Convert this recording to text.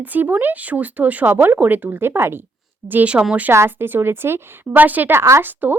জীবনে সুস্থ সবল করে তুলতে পারি। যে সমস্যা আসতে চলেছে বা সেটা আসতো।